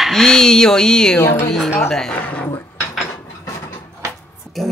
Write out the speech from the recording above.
いいよ、いいよ、いい色だよ。